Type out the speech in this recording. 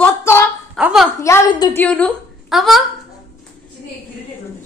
ಅಮ್ಮ ಯಾವಿದ್ದು ಟ್ಯೂನು ಅಮ್ಮ?